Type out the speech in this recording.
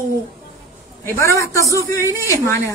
عبارة واحد طزوه في عينيه معناها.